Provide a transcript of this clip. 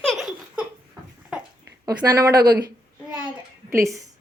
ಹೋಗಿ ಸ್ನಾನ ಮಾಡೋಗೋಗಿ. ಪ್ಲೀಸ್.